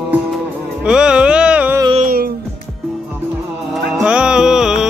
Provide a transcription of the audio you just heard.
Oh, oh, oh.